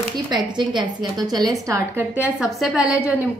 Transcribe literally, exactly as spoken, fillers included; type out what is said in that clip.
इसकी पैकेजिंग कैसी है। तो चलें स्टार्ट करते हैं। सबसे पहले जो।